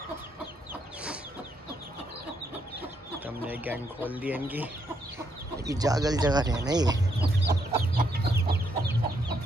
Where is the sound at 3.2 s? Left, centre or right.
Centre.